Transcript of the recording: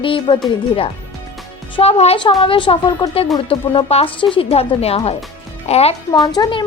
প্রতিনিধিরা। সভায় সমাবেশ সফল করতে গুরুত্বপূর্ণ ৫টি সিদ্ধান্ত নেওয়া হয়। ১. মঞ্চ নির্মাণ।